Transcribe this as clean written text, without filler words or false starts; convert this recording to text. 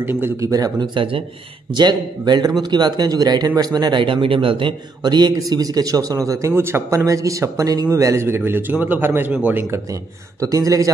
Team के जो keeper है अपने साथ हैं। जैक वेल्डरमुथ की बात करें जो कि right hand batsman है, right arm medium डालते हैं और ये एक सीबीसी के अच्छे ऑप्शन हो सकते हैं। वो 56 मैच की 56 इनिंग में 42 विकेट भी ले चुके हैं, मतलब हर मैच में बॉलिंग करते हैं। तो 3 से लेकर 4।